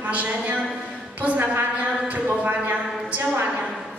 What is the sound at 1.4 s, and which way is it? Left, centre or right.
Speech, right.